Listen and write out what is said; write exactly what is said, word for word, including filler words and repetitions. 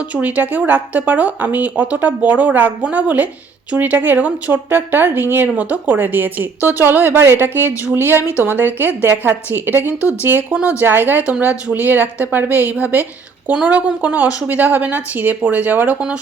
চুড়িটাকেও রাখতে পারো। আমি অতটা বড় রাখবো না বলে চুড়িটাকে এরকম ছোট্ট একটা রিংয়ের মতো করে দিয়েছি। তো চলো এবার এটাকে ঝুলিয়ে আমি তোমাদেরকে দেখাচ্ছি। এটা কিন্তু যে কোনো জায়গায় তোমরা ঝুলিয়ে রাখতে পারবে এইভাবে, কোনো রকম কোনো অসুবিধা হবে না, ছিঁড়ে পড়ে যাওয়ারও কোনো।